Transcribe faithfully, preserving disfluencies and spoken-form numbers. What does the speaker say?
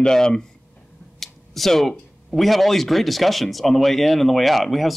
um, so we have all these great discussions on the way in and the way out. We have